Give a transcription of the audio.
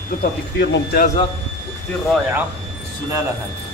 قطط كثير ممتازة وكثير رائعة السلالة هاي.